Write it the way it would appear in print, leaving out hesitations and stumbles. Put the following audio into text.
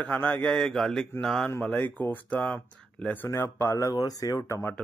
खाना आ गया ये गार्लिक नान, मलाई कोफ्ता, लहसुनिया पालक और सेव टमाटर।